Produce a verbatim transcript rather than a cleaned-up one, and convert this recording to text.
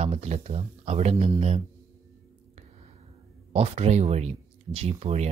ഗ്രാമത്തിലെത്തുക. അവിടെ നിന്ന് of drive വഴി, ജീപ്പ് വഴിയാണ്.